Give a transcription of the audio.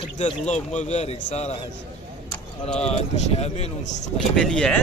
حداد اللهم بارك صراحة، راه عنده شي عامين ونص. كيبان لي.